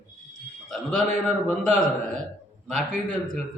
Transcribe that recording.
ಮತ್ತು ಅನುದಾನ ಏನಾದ್ರು ಬಂದಾದ್ರೆ ನಾಲ್ಕೈದು ಅಂತ ಹೇಳ್ತೀರಿ.